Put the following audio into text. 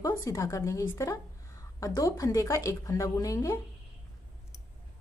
को सीधा कर लेंगे इस तरह और दो फंदे का एक फंदा बुनेंगे।